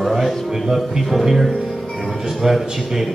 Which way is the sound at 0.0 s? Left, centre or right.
Centre.